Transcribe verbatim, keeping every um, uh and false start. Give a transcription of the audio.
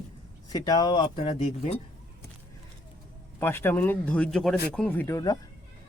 সেটাও আপনারা দেখবেন। পাঁচটা মিনিট ধৈর্য করে দেখুন ভিডিওটা।